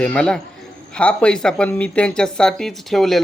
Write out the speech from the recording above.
मला. हा पैसा पण मी त्यांच्यासाठीच ठेवलेला.